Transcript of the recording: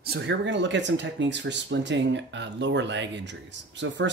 So here we're going to look at some techniques for splinting lower leg injuries. So first